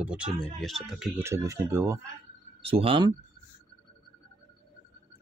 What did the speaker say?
Zobaczymy. Jeszcze takiego czegoś nie było. Słucham?